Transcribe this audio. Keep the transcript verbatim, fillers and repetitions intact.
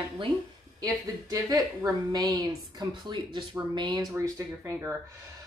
Gently. If the divot remains complete, just remains where you stick your finger,